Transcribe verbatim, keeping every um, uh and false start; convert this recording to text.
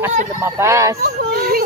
Kasi lumabas.